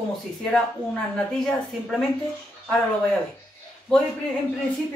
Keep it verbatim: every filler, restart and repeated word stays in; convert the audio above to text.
Como si hiciera unas natillas, simplemente, ahora lo vais a ver. Voy en principio.